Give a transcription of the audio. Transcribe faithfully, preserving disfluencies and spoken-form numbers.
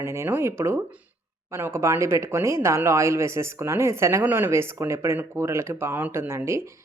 నేను ఇప్పుడు మనం ఒక బాండి పెట్టుకొని దానిలో ఆయిల్ వేసేసుకున్నాను. నేను శనగ నూనె వేసుకోండి, ఎప్పుడైనా కూరలకి బాగుంటుందండి.